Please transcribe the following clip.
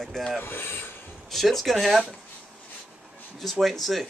Like that, but shit's gonna happen. You just wait and see.